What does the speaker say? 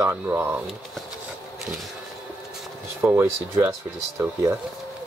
Gone wrong. There's four ways to dress for dystopia.